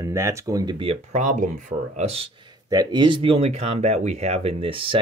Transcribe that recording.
And that's going to be a problem for us. That is the only combat we have in this